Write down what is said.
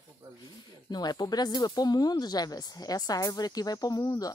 Não é pro Brasil, é pro mundo, Jebas. Essa árvore aqui vai pro mundo, ó.